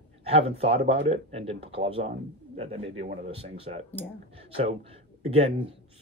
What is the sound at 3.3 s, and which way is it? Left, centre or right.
Speech, right.